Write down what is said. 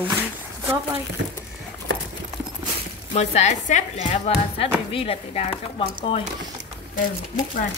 Tốt đây. Mình sẽ xếp lại và sẽ review lại từ đầu cho các bạn coi. Đây, bút này.